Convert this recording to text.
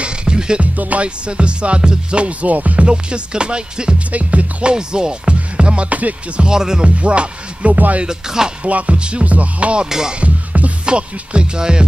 You hit the lights and decide to doze off. No kiss goodnight, didn't take your clothes off. And my dick is harder than a rock. Nobody to cop block, but you's a hard rock. The fuck you think I am?